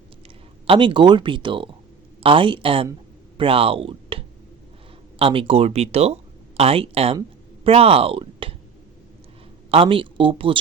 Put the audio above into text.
আমি গর্বিত। I am proud. আমি গর্বিত। I am proud. আমি উপযুক্ত।